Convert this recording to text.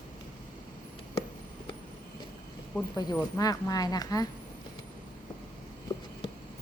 คุณประโยชน์มากมายนะคะ